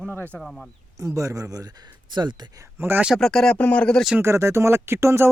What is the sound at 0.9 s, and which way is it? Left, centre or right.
Speech, right.